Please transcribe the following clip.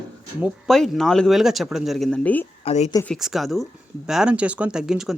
34,000గా చెప్పడం జరిగిందండి. అదైతే ఫిక్స్ కాదు, బేరం చేసుకొని తగ్గించుకొని.